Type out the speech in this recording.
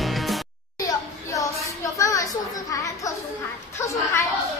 有分为数字牌和特殊牌，特殊牌。